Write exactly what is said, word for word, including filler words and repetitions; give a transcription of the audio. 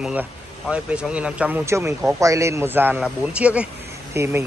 Mọi người. o e pê sáu nghìn năm trăm hôm trước mình có quay lên một dàn là bốn chiếc ấy, thì mình.